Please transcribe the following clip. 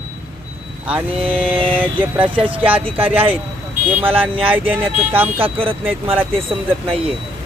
आणि जे प्रशासकीय अधिकारी आहेत ते मला न्याय देण्याचं काम का करत नाहीत, मला ते समजत नाही आहे.